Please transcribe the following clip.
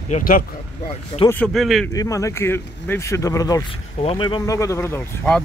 Jel tako? Da, Tu su bili, ima neki bivši dobrovoljci. Ovamo ima mnogo dobrovoljci. Pa.